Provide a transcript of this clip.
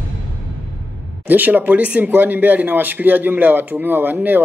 Jeshi la polisi mkoani Mbeya linawashikilia jumla ya watuhumiwa wanne.